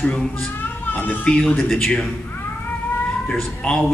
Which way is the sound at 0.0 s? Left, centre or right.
Centre.